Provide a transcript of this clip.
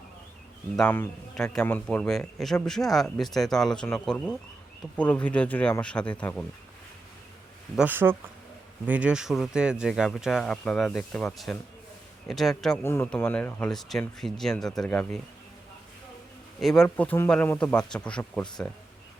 দামটা কেমন পড়বে, এসব বিষয়ে বিস্তারিত আলোচনা করব। তো পুরো ভিডিও জুড়ে আমার সাথে থাকুন। দর্শক, ভিডিও শুরুতে যে গাভীটা আপনারা দেখতে পাচ্ছেন এটা একটা উন্নত মানের হলস্টেইন ফ্রিজিয়ান জাতের গাভী। এবার প্রথমবারের মতো বাচ্চা প্রসব করছে।